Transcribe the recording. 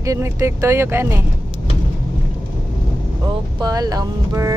Gid mi tuyok ani. Opal, amber.